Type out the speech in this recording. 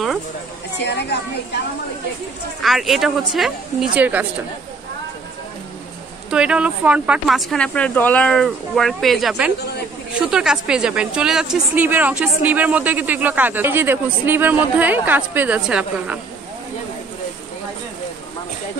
আর এটা হচ্ছে নিচের কাজটা। তো এটা হলো ফ্রন্ট পার্ট, মাঝখানে আপনারা ডলার ওয়ার্ক পেয়ে যাবেন, সুতোর কাজ পেয়ে যাবেন। চলে যাচ্ছে স্লিভের অংশে, স্লিভের মধ্যে কিন্তু এগুলো কাজ আছে। এই যে দেখুন স্লিভের মধ্যে কাজ পেয়ে যাচ্ছেন আপনারা।